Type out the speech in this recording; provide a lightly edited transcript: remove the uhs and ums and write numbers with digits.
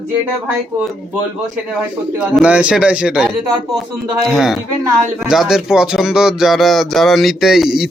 যেটা ভাই বলবো সেটা ভাই সত্যি কথা। না, সেটাই সেটাই। আর যদি আর পছন্দ হয় দিবেন, না হলে ভাই যাদের পছন্দ, যারা যারা নিতে।